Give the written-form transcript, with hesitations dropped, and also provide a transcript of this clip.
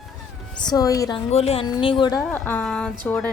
So ఈ రంగోలీ అన్నీ కూడా చూడండి.